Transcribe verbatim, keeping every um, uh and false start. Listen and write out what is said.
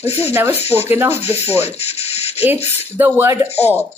which we've never spoken of before. It's the word awe.